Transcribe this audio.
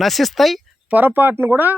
నశిస్తాయి. పొరపాటును కూడా.